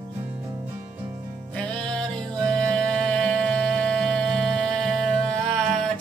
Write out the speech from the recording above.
Anywhere.